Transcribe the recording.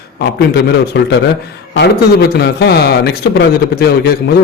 அப்படின்ற மாதிரி அவர் சொல்லிட்டாரு. அடுத்தது பார்த்தீங்கன்னாக்கா நெக்ஸ்ட் ப்ராஜெக்ட்டை பற்றி அவர் கேட்கும்போது.